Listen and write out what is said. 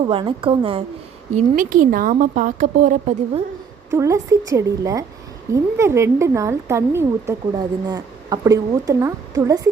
வணக்கங்க. இன்னைக்கு நாம் பார்க்க போகிற பதிவு, துளசி செடியில் இந்த 2 நாள் தண்ணி ஊற்றக்கூடாதுங்க. அப்படி ஊற்றுனா துளசி